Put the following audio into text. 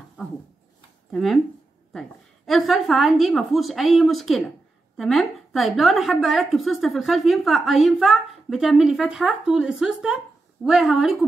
اهو. تمام. طيب الخلف عندي ما فيهوش اي مشكلة. تمام. طيب لو أنا حابة اركب سوسته في الخلف ينفع؟ ينفع. بتعملي فتحه طول السوسته، وهوريكم.